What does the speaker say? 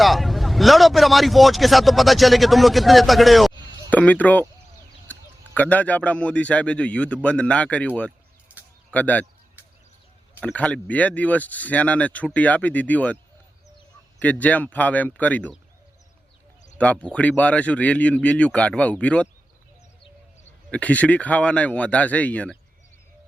लड़ो फिर हमारी फौज के साथ तो पता चले कि तुम लोग कितने तगड़े हो। તો મિત્રો, કદાચ આપણા મોદી સાહેબે જો યુદ્ધ બંધ ના કર્યું હોત કદાચ, અને ખાલી 2 દિવસ સેનાને છૂટી આપી દીધી હોત કે જેમ ફાવે એમ કરી દો, તો આ ભૂખડી બારસ્યું રેલિયું ને બેલિયું કાઢવા ઊભી રોત? ખીચડી ખાવાના વાંધા છે અહીંયાને.